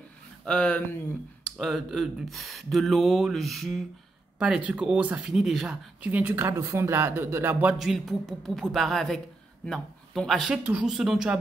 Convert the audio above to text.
De l'eau, le jus, pas les trucs, oh, ça finit déjà. Tu viens, tu grattes le fond de la boîte d'huile pour préparer avec. Non. Donc, achète toujours ce dont tu as